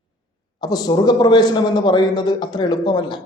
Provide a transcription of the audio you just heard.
അപ്പൊ സ്വർഗപ്രവേശനം എന്ന് പറയുന്നത് അത്ര എളുപ്പമല്ല.